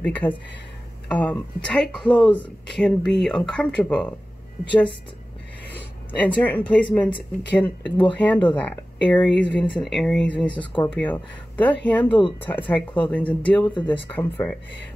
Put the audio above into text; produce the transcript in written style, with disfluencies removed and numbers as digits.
Because tight clothes can be uncomfortable. And certain placements will handle that. Aries, Venus in Aries, Venus in Scorpio, they'll handle tight clothing and deal with the discomfort.